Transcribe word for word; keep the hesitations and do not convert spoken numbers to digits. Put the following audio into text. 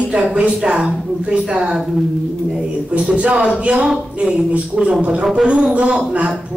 Questa, questa, questo esordio, eh, mi scuso un po' troppo lungo, ma